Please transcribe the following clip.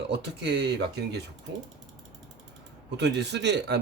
어떻게 맡기는 게 좋고, 보통 이제 수리,